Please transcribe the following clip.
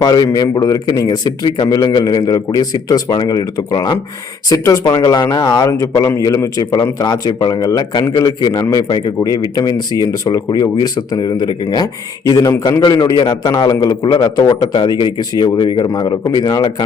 பார்வை மேம்படுவதற்கு நீங்கள் சிட்ரிக் அமிலங்கள் நிறைந்திருக்கக்கூடிய சிட்ரஸ் பழங்கள் எடுத்துக்கொள்ளலாம். சிட்ரஸ் பழங்களான ஆரஞ்சு பழம், எலுமிச்சை பழம், திராட்சை பழங்களில் கண்களுக்கு நன்மை பயக்கக்கூடிய விட்டமின் சி என்று சொல்லக்கூடிய உயிர் சத்து நிறைந்திருக்குங்க. இது நம் கண்களினுடைய ரத்த நாளங்களுக்குள்ள ரத்த ஓட்டத்தை அதிகரிக்க செய்ய உதவிகரமாக இருக்கும். இதனால